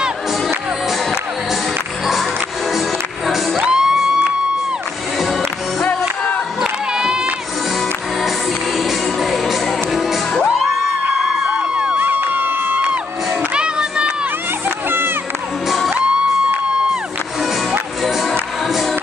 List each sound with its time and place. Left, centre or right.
3.5 s music: centre
6.6 s crowd: centre
8.7 s music: centre
11.4 s music: centre
12.0 s crowd: right
13.6 s a sound: centre
15.9 s music: centre